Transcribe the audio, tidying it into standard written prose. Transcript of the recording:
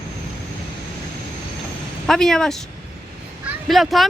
Havin yavaş. Bilal tam.